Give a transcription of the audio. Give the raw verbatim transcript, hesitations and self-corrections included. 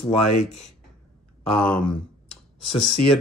Like um, Cecilia.